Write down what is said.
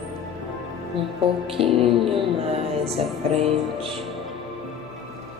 Um pouquinho mais à frente.